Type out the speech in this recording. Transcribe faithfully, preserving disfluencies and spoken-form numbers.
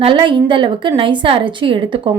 நல்லா இந்த அளவுக்கு நைஸாக அரைச்சி எடுத்துக்கோங்க.